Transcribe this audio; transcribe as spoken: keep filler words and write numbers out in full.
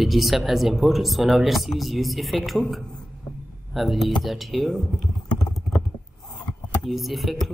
The G S A P has imported. So now let's use use effect hook. I will use that here. Use effect.